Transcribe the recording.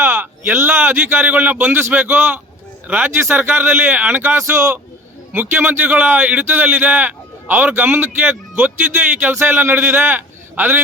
ಎಲ್ಲ ಅಧಿಕಾರಿಗಳನ್ನ ಬಂಧಿಸಬೇಕು. ರಾಜ್ಯ ಸರ್ಕಾರದಲ್ಲಿ ಹಣಕಾಸು ಮುಖ್ಯಮಂತ್ರಿಗಳ ಹಿಡಿತದಲ್ಲಿದೆ. ಅವ್ರ ಗಮನಕ್ಕೆ ಗೊತ್ತಿದ್ದೇ ಈ ಕೆಲಸ ಎಲ್ಲ ನಡೆದಿದೆ. ಅದರಿಂದ.